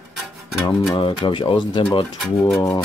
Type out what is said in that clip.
Wir haben, glaube ich, Außentemperatur.